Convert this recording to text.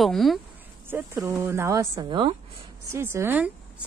세트로 나왔어요. 시즌.